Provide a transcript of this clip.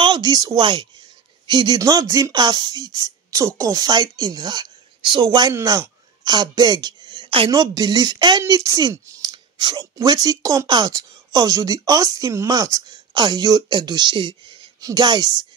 All this while, he did not deem her fit to confide in her. So why now? Abeg, I no believe anything from wetin come out of Judy Austin mouth and Yul Edochie. Guys,